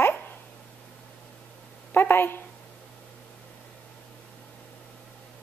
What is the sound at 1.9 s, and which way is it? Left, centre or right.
Speech, left.